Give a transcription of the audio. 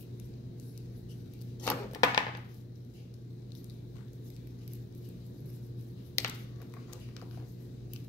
(no speech)